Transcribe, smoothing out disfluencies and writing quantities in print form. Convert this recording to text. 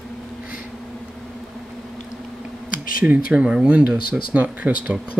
I'm shooting through my window so it's not crystal clear.